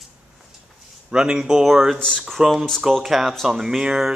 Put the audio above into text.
Running boards, chrome skull caps on the mirrors.